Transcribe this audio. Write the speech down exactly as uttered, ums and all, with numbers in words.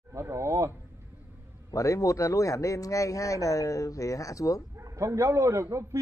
Mất rồi. Quả đấy một là lôi hẳn lên ngay, hai là phải hạ xuống. Không đéo lôi được, nó phi.